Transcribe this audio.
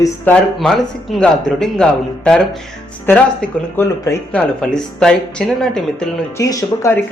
మానసికంగా దృఢంగా ఉంటారు. స్థిరాస్తి కొనుగోలు ప్రయత్నాలు ఫలిస్తాయి. చిన్ననాటి మిత్రుల నుంచి శుభ.